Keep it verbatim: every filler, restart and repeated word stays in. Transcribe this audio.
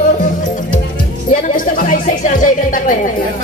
Yan ang gusto ko kay Sex. Ang sa'yo kanta ko eh.